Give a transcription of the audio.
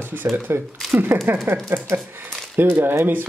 She said it too. Here we go, Amy's.